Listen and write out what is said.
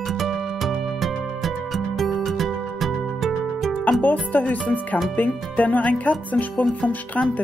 Am Båstahusens Camping, der nur ein Katzensprung vom Strand